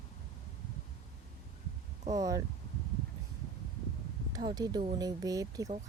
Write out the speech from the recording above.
ก็ เท่าที่ดูในเว็บที่เขา